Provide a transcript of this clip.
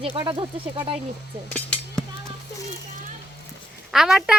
যে কটা ধরছে সে কটাই নিচ্ছে। আমারটা।